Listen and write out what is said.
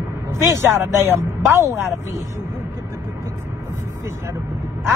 Fish out of damn bone out of fish. Fish out of.